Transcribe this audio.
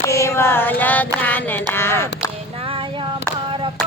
કેવલ જ્ઞાનના. તેના અમર.